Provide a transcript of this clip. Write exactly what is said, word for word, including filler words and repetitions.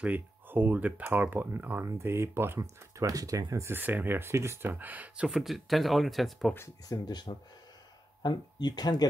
Hold the power button on the bottom to actually think. And it's the same here. So you just turn. So for all intents and purposes, it's an additional. And you can get